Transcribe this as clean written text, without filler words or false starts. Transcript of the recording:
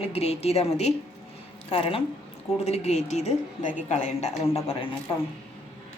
Great ചെയ്താൽ മതി. കാരണം കൂടുതൽ ഗ്രേറ്റ് ചെയ്ത് ഇതാക്കി കളയണ്ട, അതുകൊണ്ടാണ് പറയണത് കേട്ടോ.